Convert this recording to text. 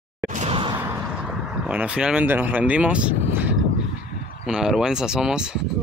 Bueno, finalmente nos rendimos. Una vergüenza somos.